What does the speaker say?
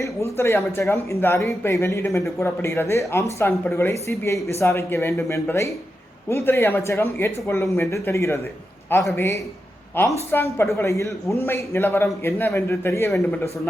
உள்துறை அமைச்சகம் இந்த அறிவிப்பை வெளியிடும் என்று கூறப்படுகிறது. ஆம்ஸ்ட்ராங் படுகொலை சிபிஐ விசாரிக்க வேண்டும் என்பதை உள்துறை அமைச்சகம் ஏற்றுக்கொள்ளும் என்று தெரிகிறது. ஆகவே ஆம்ஸ்ட்ராங் படுகொலையில் உண்மை நிலவரம் என்னவென்று தெரிய வேண்டும் என்று சொன்னால்.